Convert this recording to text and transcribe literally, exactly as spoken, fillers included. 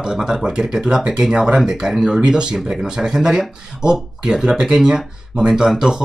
Poder matar cualquier criatura pequeña o grande, caer en el olvido, siempre que no sea legendaria, o criatura pequeña, momento de antojo.